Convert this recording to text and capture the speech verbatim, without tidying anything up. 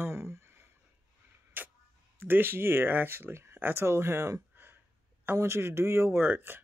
Um, this year, actually, I told him, I want you to do your work.